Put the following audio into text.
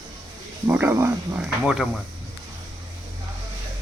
मोठा महात्मा आहे. मोठा महात्मा.